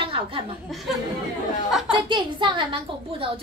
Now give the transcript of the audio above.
好看吗？在电影上还蛮恐怖的。